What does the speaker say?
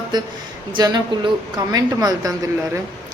ಜನಕುಲು ಕಮೆಂಟ್ ಮಲ್ತೊಂದುಲ್ಲರ್.